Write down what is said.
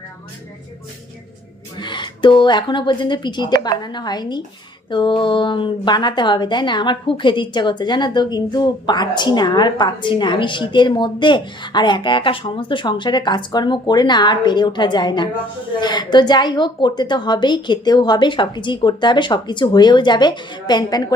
তো এখনও পর্যন্ত পিঠেটা বানানো হয়নি, তো বানাতে হবে, তাই না? আমার খুব খেতে ইচ্ছা করছে জানো তো, কিন্তু পারছি না, আর পারছি না। আমি শীতের মধ্যে আর একা একা সমস্ত সংসারের কাজকর্ম করে না আর পেরে ওঠা যায় না। তো যাই হোক, করতে তো হবেই, খেতেও হবে, সব কিছুই করতে হবে, সব কিছু হয়েও যাবে। প্যান প্যান করে।